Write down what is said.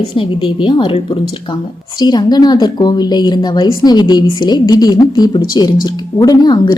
வைஷ்ணவி தேவியா அருள் புரிஞ்சிருக்காங்க. ஸ்ரீ ரங்கநாதர் கோவில்ல இருந்த வைஷ்ணவி தேவி சிலை திடீர்னு தீப்பிடிச்சு எரிஞ்சிருக்கு. உடனே அங்க